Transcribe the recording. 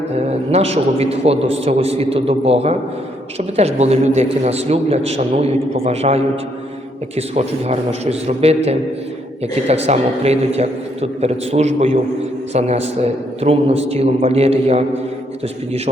Нашого відходу з цього світу до Бога, щоб теж були люди, які нас люблять, шанують, поважають, які схочуть гарно щось зробити, які так само прийдуть, як тут перед службою занесли трумну з тілом Валерія, хтось підійшов.